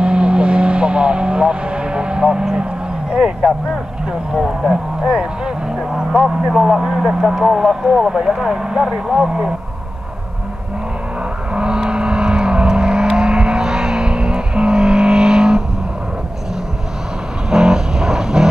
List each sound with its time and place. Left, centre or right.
0.0 s vehicle: right
3.1 s a sound: centre
4.3 s speech: centre
5.0 s speech: centre
6.1 s speech: centre
11.5 s vehicle: centre
17.5 s vehicle: centre